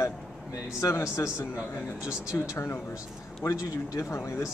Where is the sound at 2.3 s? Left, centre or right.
Left.